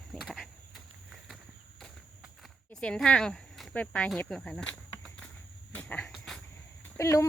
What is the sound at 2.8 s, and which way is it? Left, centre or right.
Speech, centre.